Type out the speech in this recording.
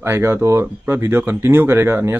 आएगा तो पूरा वीडियो कंटिन्यू करेगा, नया।